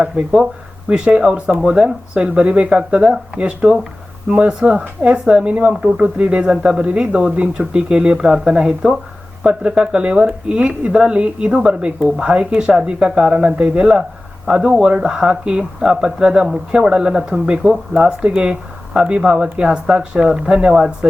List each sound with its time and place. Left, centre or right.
0.0 s speech: centre